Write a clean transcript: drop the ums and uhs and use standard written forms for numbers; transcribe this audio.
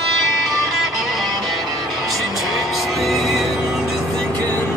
She tricks me into thinking.